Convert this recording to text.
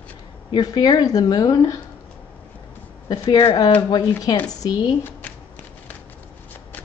Your fear is the moon. The fear of what you can't see.